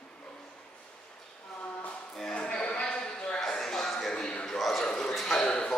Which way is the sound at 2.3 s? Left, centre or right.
Centre.